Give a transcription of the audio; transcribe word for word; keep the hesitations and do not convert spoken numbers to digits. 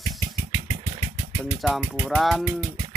Pencampuran.